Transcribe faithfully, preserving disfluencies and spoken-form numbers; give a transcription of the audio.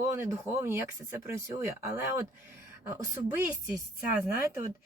Духовні, як все це працює. Але от е, особистість ця, знаєте, от.